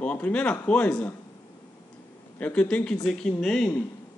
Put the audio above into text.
Bom, a primeira coisa é que eu tenho que dizer que name.